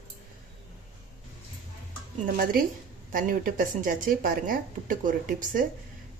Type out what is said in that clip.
இந்த மாதிரி தண்ணி விட்டு பிசைஞ்சாச்சு. பாருங்கள், புட்டுக்கு ஒரு டிப்ஸு.